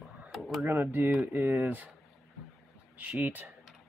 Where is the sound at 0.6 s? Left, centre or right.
Right.